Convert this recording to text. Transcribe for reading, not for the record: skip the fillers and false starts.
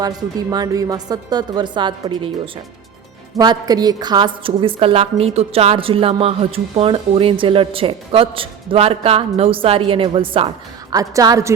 સુધી માંડવીમાં સતત વરસાદ પડી રહ્યો છે. વાત કરીએ ખાસ 24 કલાકની, તો ચાર જિલ્લામાં હજુ પણ ઓરેન્જ એલર્ટ છે. કચ્છ, દ્વારકા, નવસારી અને વલસાડ, આ ચાર.